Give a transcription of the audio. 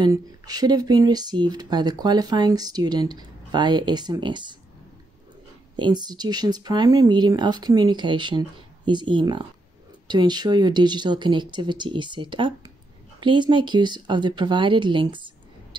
Should have been received by the qualifying student via SMS. The institution's primary medium of communication is email. To ensure your digital connectivity is set up, please make use of the provided links.